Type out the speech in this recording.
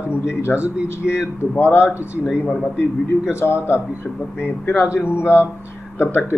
मुझे इजाज़त दीजिए, दोबारा किसी नई मालूमाती वीडियो के साथ आपकी खिदमत में फिर हाजिर होऊंगा। तब तक के।